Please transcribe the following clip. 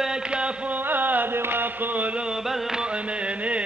بك فؤادي وقلوب المؤمنين.